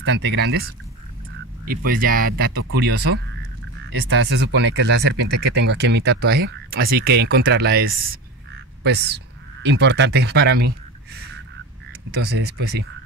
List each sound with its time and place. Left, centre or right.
0.0 s speech: right
1.9 s speech: right
12.2 s speech: right